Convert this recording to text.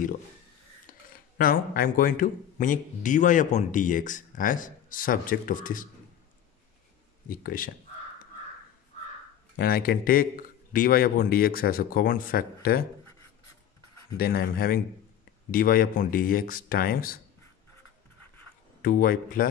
Now I'm going to make dy upon dx as subject of this equation. And I can take dy upon dx as a common factor. Then I'm having dy upon dx times 2y.